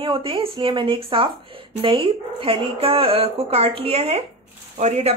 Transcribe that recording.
होते हैं, इसलिए मैंने एक साफ नई थैली को काट लिया है और ये।